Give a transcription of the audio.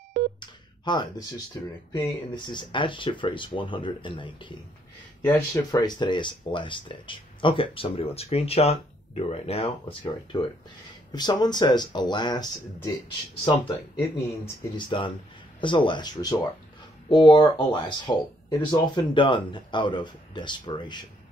Hi, this is Tutor Nick P, and this is adjective phrase 119. The adjective phrase today is last ditch. Okay, somebody wants a screenshot? Do it right now. Let's get right to it. If someone says a last ditch something, it means it is done as a last resort or a last hope. It is often done out of desperation.